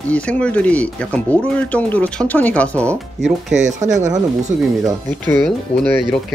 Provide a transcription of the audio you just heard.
이 생물들이 약간 모를 정도로 천천히 가서 이렇게 사냥을 하는 모습입니다. 무튼 오늘 이렇게.